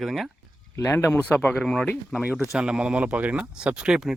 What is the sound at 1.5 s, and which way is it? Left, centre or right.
Speech, centre.